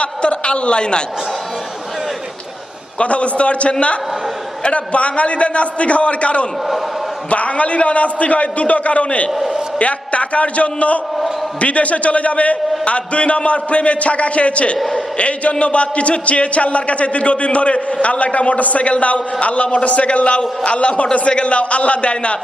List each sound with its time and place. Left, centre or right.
0.0 s a man's voice: left
3.0 s a man's voice: left